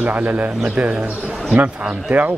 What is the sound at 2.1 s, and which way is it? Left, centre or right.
Speech, right.